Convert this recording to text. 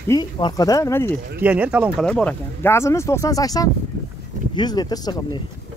И orqada nima deydi? Pioneer kolonkalar bor ekan. Gazimiz 90-80 100 litr sig'imli.